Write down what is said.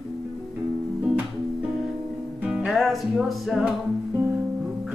Ask yourself, who